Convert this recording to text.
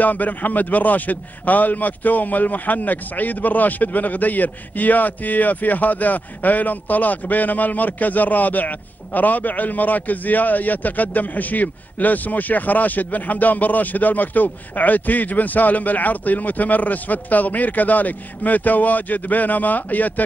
بن محمد بن راشد المكتوم المحنك سعيد بن راشد بن غدير يأتي في هذا الانطلاق. بينما المركز الرابع، رابع المراكز يتقدم حشيم لاسمه الشيخ راشد بن حمدان بن راشد المكتوم، عتيج بن سالم بالعرطي المتمرس في التضمير كذلك متواجد، بينما.